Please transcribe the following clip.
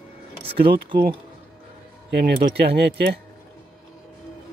Skrutku jemne dotiahnete.